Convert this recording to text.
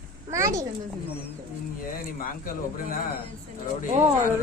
ಮಾಡಿ. ನಿನ್ಗೆ ನಿಮ್ಮ ಅಂಕಲ್ ಒಬ್ರನ್ನ ರೌಡಿ.